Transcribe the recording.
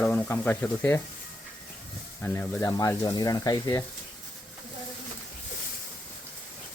કામકાજ શરૂ છે અને બધા માલ જો નિરણ ખાય છે.